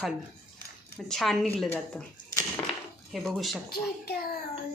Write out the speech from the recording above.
खालून, मग छान निघलं जातं. हे बघू शकता.